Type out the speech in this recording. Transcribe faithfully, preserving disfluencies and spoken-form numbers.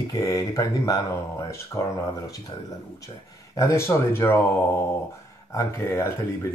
Che li prendo in mano e scorrono alla velocità della luce. E adesso leggerò anche altri libri.